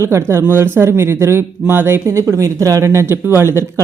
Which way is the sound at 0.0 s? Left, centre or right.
Right.